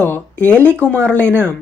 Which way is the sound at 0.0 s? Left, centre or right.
Left.